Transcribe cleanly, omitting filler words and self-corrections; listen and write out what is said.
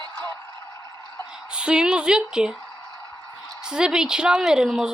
Suyumuz yok ki. Size bir ikram verelim o zaman.